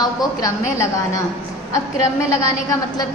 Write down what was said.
को क्रम में लगाना। अब क्रम में लगाने का मतलब।